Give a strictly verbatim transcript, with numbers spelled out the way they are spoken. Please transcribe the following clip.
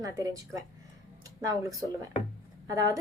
நான் தெரிஞ்சுக்குவேன், நான் உங்களுக்கு சொல்லுவேன். அதாவது.